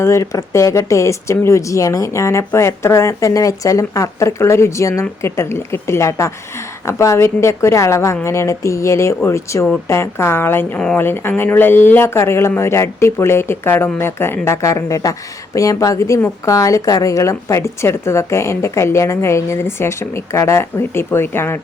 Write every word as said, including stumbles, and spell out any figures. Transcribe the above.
അതൊരു പ്രത്യേക ടേസ്റ്റും രുചിയാണ്. ഞാനപ്പോൾ എത്ര തന്നെ വെച്ചാലും അത്രയ്ക്കുള്ള രുചിയൊന്നും കിട്ടില്ല കിട്ടില്ല കേട്ടോ. അപ്പോൾ അവരുടെയൊക്കെ ഒരു അളവ് അങ്ങനെയാണ്. തീയൽ, ഒഴിച്ചുകൂട്ടാൻ, കാളൻ, ഓലൻ, അങ്ങനെയുള്ള എല്ലാ കറികളും അവർ അടിപൊളിയായിട്ട് ഇക്കാടെ ഉമ്മയൊക്കെ ഉണ്ടാക്കാറുണ്ട് കേട്ടോ. അപ്പോൾ ഞാൻ പകുതി മുക്കാൽ കറികളും പഠിച്ചെടുത്തതൊക്കെ എന്റെ കല്യാണം കഴിഞ്ഞതിന് ശേഷം ഇക്കാടെ വീട്ടിൽ പോയിട്ടാണ്.